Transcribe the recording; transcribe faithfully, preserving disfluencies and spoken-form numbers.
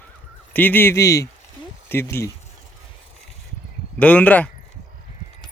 ती ती ती तिथली धरून राहा.